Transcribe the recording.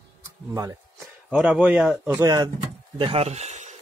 Vale. Ahora os voy a dejar.